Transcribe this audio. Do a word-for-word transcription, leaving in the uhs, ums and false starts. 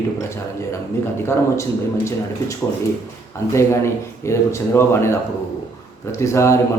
ప్రచారం చేయడం. మీకు అధికారం వచ్చింది, మంచిగా నడిపించుకోండి. అంతేగాని ఏదో ఇప్పుడు చంద్రబాబు అనేది అప్పుడు ప్రతిసారి మనం.